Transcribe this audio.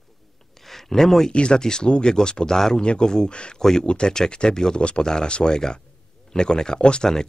Nemoj izdati sluge gospodaru njegovu koji uteče k tebi od gospodara svojega, nego neka ostane.